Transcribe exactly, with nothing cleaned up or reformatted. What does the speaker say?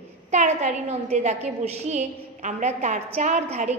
তাড়াতাড়ি নন্তেদাকে বসিয়ে আমরা তার চার ধারে।